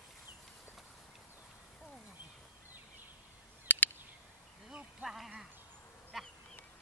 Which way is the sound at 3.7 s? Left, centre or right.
Left.